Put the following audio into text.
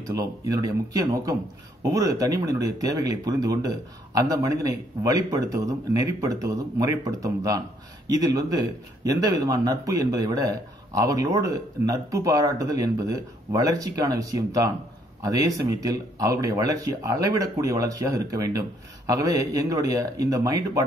வைத்துள்ளோம். இதனுடைய முக்கிய நோக்கம் ஒவ்வொரு தனி மனிதனுடைய தேவைகளை புரிந்து கொண்டு அந்த மனிதனை வழிப்படுத்துவதும் நெறிப்படுத்துவதும் முறைப்படுத்தவும் தான். இதில் எந்த விதமான நட்பு என்பதை விட அவர்களோடு நட்பு பாராட்டுதல் என்பது வளர்ச்சிக்கான விஷயம்தான். அதே சமயத்தில் அவர்களுடைய வளர்ச்சி அளவிடக்கூடிய வளர்ச்சியாக இருக்க வேண்டும். ஆகவே எங்களுடைய இந்த மைண்ட்.